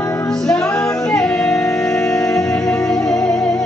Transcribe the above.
Again.